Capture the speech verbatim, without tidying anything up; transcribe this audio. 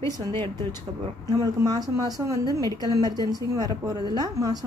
Rupees வந்து எடுத்து வச்சுக்க போகிறோம். நம்மளுக்கு மாதம் மாதம் வந்து மெடிக்கல் எமர்ஜென்சின்னு வர போகிறதில்ல. மாதம்.